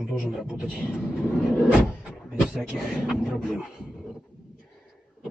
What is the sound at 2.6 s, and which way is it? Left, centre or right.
Speech, centre.